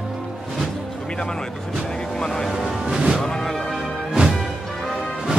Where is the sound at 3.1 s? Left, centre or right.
Centre.